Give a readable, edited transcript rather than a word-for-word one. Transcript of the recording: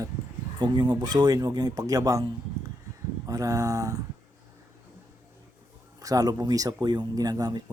Huwag niyong abusuin, huwag niyong ipagyabang para salo pumisa po yung ginagamit po.